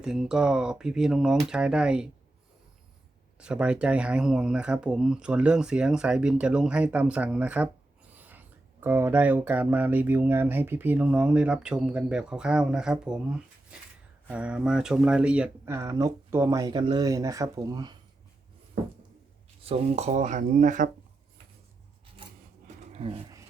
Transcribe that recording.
ถึงก็พี่ๆน้องๆใช้ได้ สบายใจหายห่วงนะครับผมส่วนเรื่องเสียงสายบินจะลงให้ตามสั่งนะครับ ก็ได้โอกาสมารีวิวงานให้พี่ๆน้องๆได้รับชมกันแบบคร่าวๆนะครับผม มาชมรายละเอียดนกตัวใหม่กันเลยนะครับผม ทรงคอหันนะครับ